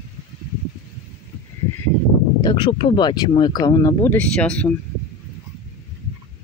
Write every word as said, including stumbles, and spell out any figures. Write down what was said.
Так що побачимо, яка вона буде з часом.